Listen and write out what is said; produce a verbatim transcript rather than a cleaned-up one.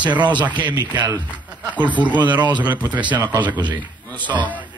Rosa Chemical, col furgone rosa, che potrebbe essere una cosa così. Non so.